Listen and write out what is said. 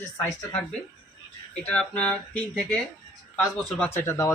সাইজটা থাকবে এটা আপনার 3 থেকে 5 বছর বাচ্চা এটা দেওয়া।